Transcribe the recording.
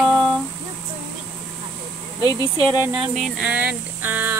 Babysitter namin and